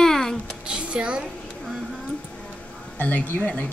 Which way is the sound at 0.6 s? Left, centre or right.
Centre.